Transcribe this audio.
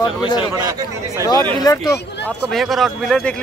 Rottweiler तो आपका भैया का रॉटवीलर देख।